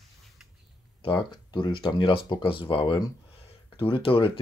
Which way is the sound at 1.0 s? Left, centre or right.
Centre.